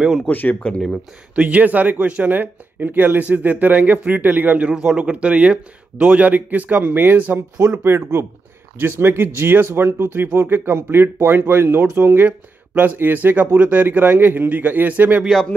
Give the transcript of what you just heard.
उनको शेप करने में। तो ये सारे क्वेश्चन है, इनके एनालिसिस देते रहेंगे। फ्री टेलीग्राम जरूर फॉलो करते रहिए। 2021 का मेंस हम full paid group, जिसमें कि GS 1 2 3 4 के complete point wise notes होंगे, प्लस एसे का पूरी तैयारी कराएंगे, हिंदी का एसे में अभी आपने।